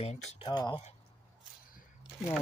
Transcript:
Fence at all. No.